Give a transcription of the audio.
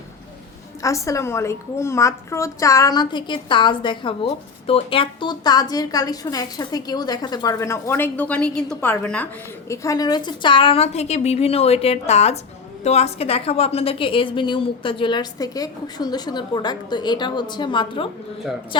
আসসালামু আলাইকুম। মাত্র 4 আনা থেকে তাজ দেখাবো। তো এত তাজের কালেকশন একসাথে কেউ দেখাতে পারবে না, অনেক দোকানই কিন্তু পারবে না। এখানে রয়েছে 4 আনা থেকে বিভিন্ন ওয়েটের তাজ। তো আজকে দেখাবো আপনাদেরকে এসবি নিউ মুক্তা জুয়েলার্স থেকে খুব সুন্দর সুন্দর প্রোডাক্ট। তো এটা হচ্ছে মাত্র